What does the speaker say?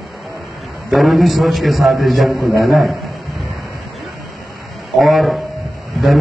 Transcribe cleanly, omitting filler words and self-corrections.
दरूदी सोच के साथ इस जंग को लड़ना है और।